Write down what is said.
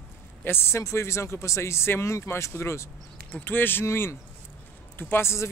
Essa sempre foi a visão que eu passei e isso é muito mais poderoso. Porque tu és genuíno. Tu passas a